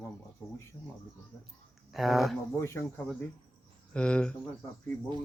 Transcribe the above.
તો હોશિયારમાં બધું. હા. બહુ સંખ્યા બધી. તમારી પાસે ફી બહુ.